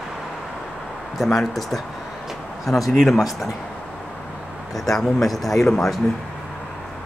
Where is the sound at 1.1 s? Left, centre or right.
Centre.